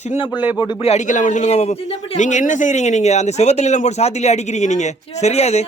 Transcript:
சின்ன பிள்ளைய போட்டு இப்படி அடிக்கலாம்னு சொல்லுங்க பாப்போம். நீங்க என்ன செய்றீங்க? நீங்க அந்த செவத்துல எல்லாம் போட்டு சாத்திலே அடிக்கிறீங்க நீங்க, சரியாது?